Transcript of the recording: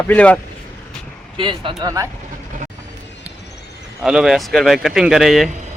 આપી લે વાત. હાલો ભાઈ, અસ્કરભાઈ કટિંગ કરે છે.